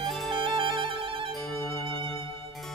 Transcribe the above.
(no speech)